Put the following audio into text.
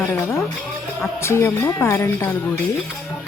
కదా, అచ్చియమ్మ పేరెంటాల గుడి.